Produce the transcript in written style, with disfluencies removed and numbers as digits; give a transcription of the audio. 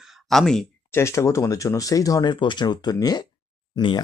আমি চেষ্টা করব তোমাদের জন্য সেই ধরনের প্রশ্নের উত্তর নিয়ে।